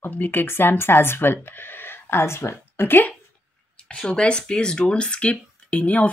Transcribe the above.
Public exams as well. Okay, so guys, please don't skip any of